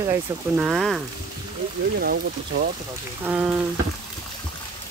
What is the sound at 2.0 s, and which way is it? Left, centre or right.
Speech, right.